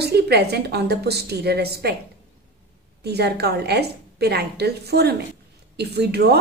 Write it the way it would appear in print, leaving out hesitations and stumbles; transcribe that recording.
Mostly present on the posterior aspect. These are called as parietal foramen. If we draw